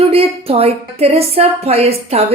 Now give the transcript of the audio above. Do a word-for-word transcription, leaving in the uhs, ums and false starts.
தாய் தெரசா பயஸ்.